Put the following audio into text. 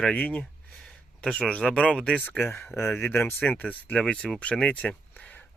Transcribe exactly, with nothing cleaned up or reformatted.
Україні. Та що ж, забрав диск е, від Ремсинтез для висіву пшениці.